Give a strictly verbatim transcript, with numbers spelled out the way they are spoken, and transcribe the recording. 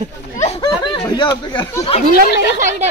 भैया आपका क्या? दुल्हन मेरी साइड है।